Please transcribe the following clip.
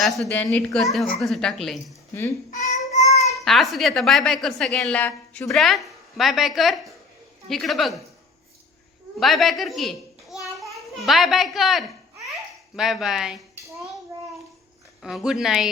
असू द्या, नीट करते हो का कसं टाकलंय. हम्म? असू दे आता, बाय बाय कर सगळ्यांना. शुभ्रा, बाय बाय कर. इकडं बघ, बाय बाय कर की, बाय बाय कर, bye bye, good night.